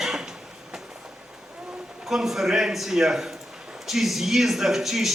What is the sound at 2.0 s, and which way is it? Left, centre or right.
A man's voice, centre.